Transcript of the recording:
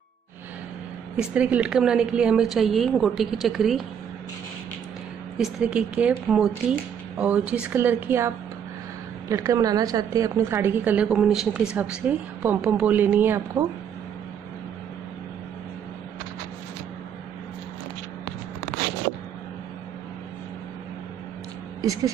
इस तरह की लटकन बनाने के लिए हमें चाहिए गोटे की चक्री, इस तरह की कैप, मोती और जिस कलर की आप लटकन बनाना चाहते हैं अपनी साड़ी की कलर कॉम्बिनेशन के हिसाब से पॉम पॉम बॉल लेनी है आपको। इसके।